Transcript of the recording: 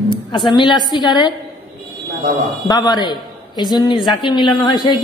আচ্ছা, মিলাচ্ছি কারে? বাবারে। এই জন্য যাকে মিলানো হয় সে।